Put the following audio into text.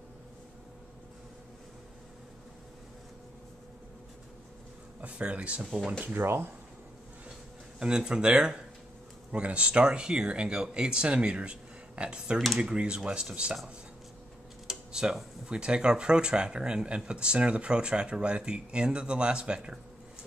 A fairly simple one to draw. And then from there, we're going to start here and go 8 centimeters at 30 degrees west of south. So if we take our protractor and put the center of the protractor right at the end of the last vector,